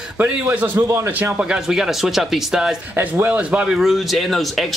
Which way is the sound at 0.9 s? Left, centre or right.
Right.